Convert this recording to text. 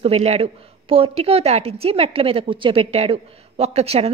వెళ్ళాడు. పోర్టికో దాటించి మెట్ల మీద కూర్చోబెట్టాడు. ఒక్క క్షణం.